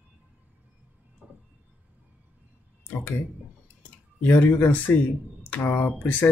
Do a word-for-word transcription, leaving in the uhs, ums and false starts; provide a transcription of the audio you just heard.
Okay, here you can see uh, precise.